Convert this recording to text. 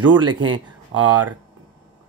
ज़रूर लिखें और।